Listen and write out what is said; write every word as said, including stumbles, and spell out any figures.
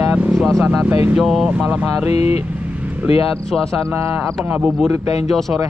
Suasana Tenjo malam hari, lihat suasana apa ngabuburit Tenjo sore.